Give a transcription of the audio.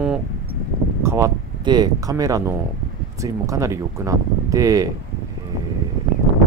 変わって、カメラの写りもかなり良くなって、